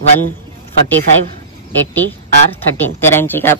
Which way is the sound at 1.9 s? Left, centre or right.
Centre.